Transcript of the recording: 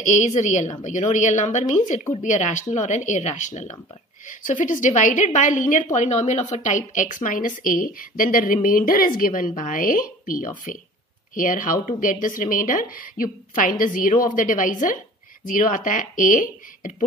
A is a real number. You know, real number means it could be a rational or an irrational number. So if it is divided by a linear polynomial of a type x minus a, then the remainder is given by P of a. Here, how to get this remainder? You find the zero of the divisor. 0 aata hai a, and put